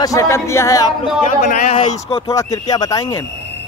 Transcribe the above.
Setup दिया है, आप लोग क्या बनाया है इसको थोड़ा कृपया बताएंगे?